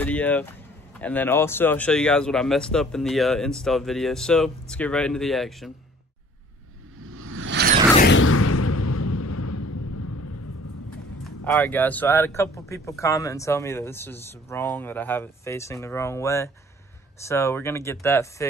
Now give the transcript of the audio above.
Video, and then also I'll show you guys what I messed up in the install video. So let's get right into the action. Alright guys, so I had a couple people comment and tell me that this is wrong, that I have it facing the wrong way. So we're gonna get that fixed.